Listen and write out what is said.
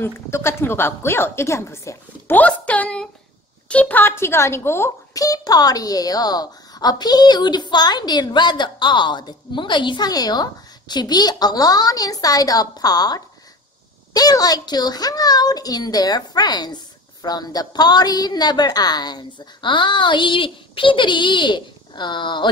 똑같은 것 같고요. 여기 한번 보세요. 보스턴 티 파티가 아니고 pea party예요. Pea would find it rather odd. 뭔가 이상해요. To be alone inside a pod. They like to hang out in their friends. From the party never ends. 아, 이 pea들이